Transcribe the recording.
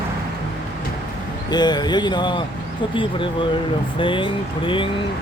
예, 여기는 커피 브레블 프랭.